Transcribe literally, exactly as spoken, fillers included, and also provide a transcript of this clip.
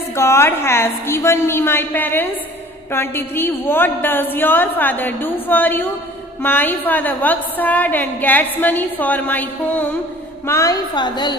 God has given me my parents. twenty-three. What does your father do for you? My father works hard and gets money for my home. My father